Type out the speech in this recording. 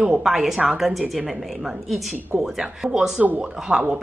因为我爸也想要跟姐姐妹妹们一起过这样。如果是我的话，我。